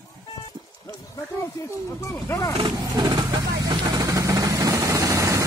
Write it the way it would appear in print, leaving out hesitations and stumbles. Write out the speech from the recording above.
Готовьтесь, готовы? Давай!